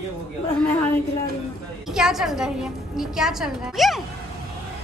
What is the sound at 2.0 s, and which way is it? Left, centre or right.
A woman's voice, centre.